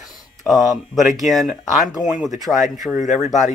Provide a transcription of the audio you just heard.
But again, I'm going with the tried and true. Everybody